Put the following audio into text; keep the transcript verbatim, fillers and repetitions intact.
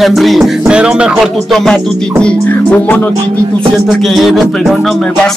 Henry, pero mejor tú toma tu tití. Un mono tití tú sientes que eres, pero no me vas.